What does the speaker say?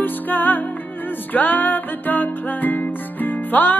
Skies, drive the dark clouds far.